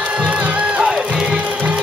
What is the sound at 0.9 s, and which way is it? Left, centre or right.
Music, right.